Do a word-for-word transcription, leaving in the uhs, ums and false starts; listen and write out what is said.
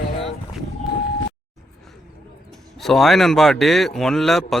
So ஆய் நண்பா, டே ஒன்ல.